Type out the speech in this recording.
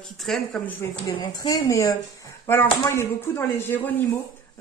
Qui traînent, comme je vais vous les montrer. Mais voilà, en ce moment, il est beaucoup dans les Geronimo.